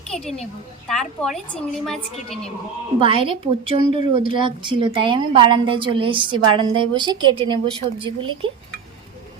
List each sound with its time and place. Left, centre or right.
0.1 s a woman's voice: centre
3.0 s a woman's voice: right